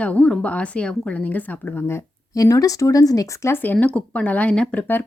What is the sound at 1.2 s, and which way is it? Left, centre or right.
Speech, left.